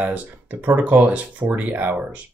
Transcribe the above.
The protocol is 40 hours.